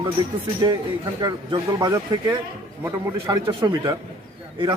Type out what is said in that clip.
আমরা দেখতেছি যে এখানকার জগদল বাজার থেকে মোটামুটি 450 মিটার এই।